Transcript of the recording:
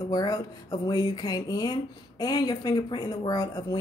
The world of when you came in and your fingerprint in the world of when.